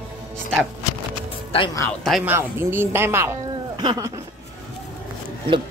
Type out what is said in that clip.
Stop. Time out, time out. Hindi time out. Look.